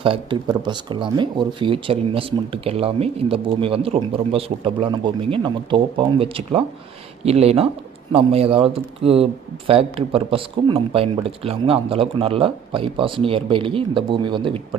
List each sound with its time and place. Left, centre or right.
0.0 s speech: right